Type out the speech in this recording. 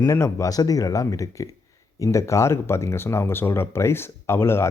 என்னென்ன வசதிகள் எல்லாம் இருக்குது. இந்த காருக்கு பார்த்தீங்கன்னு சொன்னால் அவங்க சொல்கிற ப்ரைஸ் அவ்வளோ.